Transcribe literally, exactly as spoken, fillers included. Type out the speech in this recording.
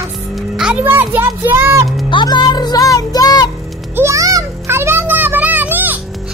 Adiba siap-siap, kamu harus loncat. Iya, Om, Adiba nggak berani.